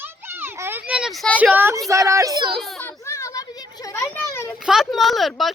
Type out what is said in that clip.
Öğretmenim sadece Şu an zararsız. Ben de alırım. Fatma alır. Bak.